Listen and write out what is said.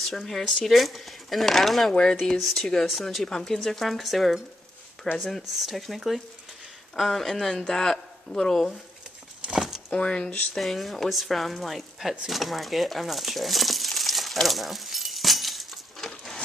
From Harris Teeter. And then I don't know where these two ghosts and the two pumpkins are from because they were presents technically. And then that little orange thing was from like Pet Supermarket. I'm not sure. I don't know.